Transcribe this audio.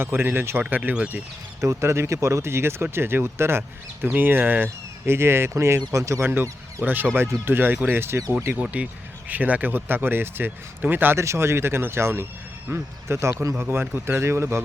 করে নিলেন, শর্টকাটলি বলছি। তো উত্তরা দেবীকে পরবর্তী জিজ্ঞেস করছে যে উত্তরা, তুমি এই যে এখনই পঞ্চপাণ্ডব ওরা সবাই যুদ্ধ জয় করে এসছে, কোটি কোটি সেনাকে হত্যা করে এসছে, তুমি তাদের সহযোগিতা কেন চাওনি? তো তখন ভগবানকে উত্তরা দেবী বলে,